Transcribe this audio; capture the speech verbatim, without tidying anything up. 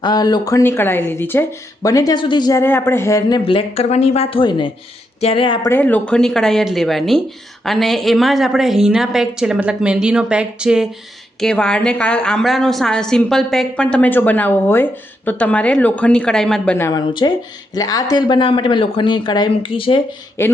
લોખંડની કઢાઈ લીધી છે. બને ત્યાં સુધી જ્યારે આપણે હેરને બ્લેક કરવાની વાત હોય ને, ત્યારે આપણે લોખંડની કઢાઈ જ લેવાની અને એમાં જ આપણે હીના પેક છે, એટલે મતલબ મહેંદીનો પેક છે કે વાળને કાળા, આમળાનો સિમ્પલ પેક પણ તમે જો બનાવવો હોય તો તમારે લોખંડની કઢાઈમાં જ બનાવવાનું છે. એટલે આ તેલ બનાવવા માટે મેં લોખંડની કઢાઈ મૂકી છે. એનું.